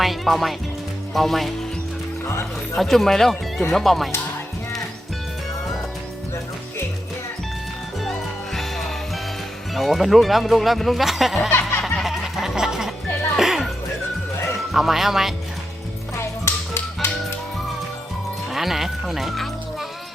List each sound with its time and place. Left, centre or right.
0.0 s speech: centre
2.7 s speech: centre
8.5 s music: centre
9.7 s speech: centre
11.8 s music: centre
14.7 s speech: centre
16.1 s music: left
18.5 s speech: centre